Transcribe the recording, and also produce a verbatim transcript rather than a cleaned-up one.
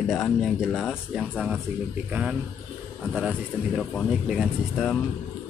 Perbedaan yang jelas yang sangat signifikan antara sistem hidroponik dengan sistem.